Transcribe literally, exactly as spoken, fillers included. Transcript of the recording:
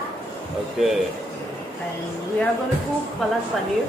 Okay. And we are going to cook palak paneer.